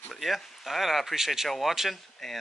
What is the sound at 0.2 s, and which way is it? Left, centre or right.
Speech, centre.